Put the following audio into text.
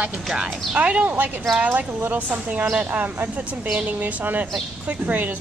Like it dry? I don't like it dry. I like a little something on it. I put some banding mousse on it, but quick braid is